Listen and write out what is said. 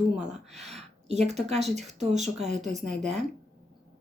Думала. Як то кажуть, хто шукає, той знайде.